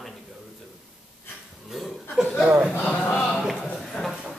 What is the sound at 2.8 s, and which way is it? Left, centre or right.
Speech, centre.